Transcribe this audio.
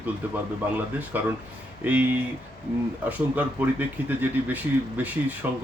তুলতে পারবে বাংলাদেশ। কারণ এই আশঙ্কার পরিপ্রেক্ষিতে যেটি বেশি বেশি সংখ্যক।